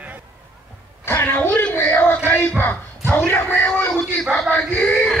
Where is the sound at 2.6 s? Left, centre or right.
Left.